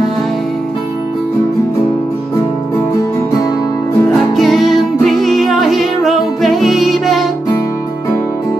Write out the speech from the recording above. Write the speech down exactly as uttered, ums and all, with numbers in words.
I can be your hero, baby.